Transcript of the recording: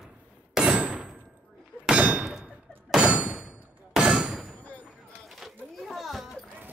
Yeehaw.